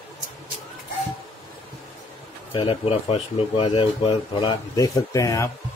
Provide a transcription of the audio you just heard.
पहले पूरा first look आ जाए ऊपर, थोड़ा देख सकते हैं आप।